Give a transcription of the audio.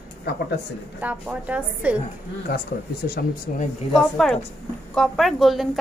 টাপাটা silk. টাপাটা silk. হ্যাঁ, কাজ করা, পিছের সামনে পিছনে অনেক ঘের আছে, copper golden.